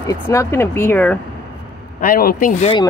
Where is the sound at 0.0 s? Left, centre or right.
Centre.